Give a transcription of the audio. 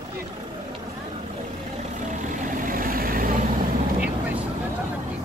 (no speech)